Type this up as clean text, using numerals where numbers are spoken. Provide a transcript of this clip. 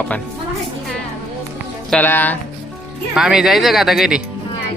आपण. चला मामी, जायचं का आता घरी?